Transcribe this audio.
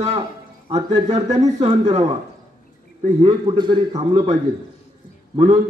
अत्याचार त्यांनीच सहन करावा, तर हे कुठेतरी थांबलं पाहिजे. म्हणून.